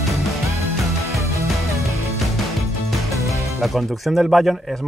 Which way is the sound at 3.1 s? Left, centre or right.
Right.